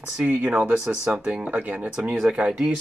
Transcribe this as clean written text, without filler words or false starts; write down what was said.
See, you know, this is something, again, it's a MusicID